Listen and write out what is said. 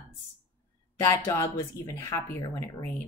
That dog was even happier when it rained.